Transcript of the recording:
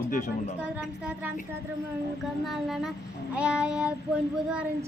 ఉద్దేశం ఉండాలి. స్తోత్రం, స్తోత్రం, స్తోత్రం. వందనాలు నాన్న. అయ్యా, అయ్యా, పోయిన బుధవారం.